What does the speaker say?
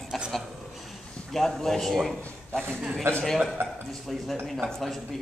God bless you. If I can be of any help, just please let me know. Pleasure to be here.